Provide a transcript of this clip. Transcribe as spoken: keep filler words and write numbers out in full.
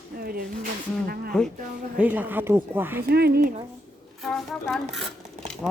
เออเดี๋ยวมันพนักงาน เฮ้ย เฮ้ย ราคาถูกกว่า ไม่ใช่นี่ร้อยเท่ากัน